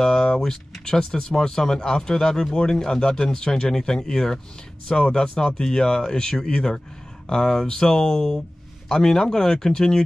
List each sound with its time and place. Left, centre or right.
0.0 s speech: centre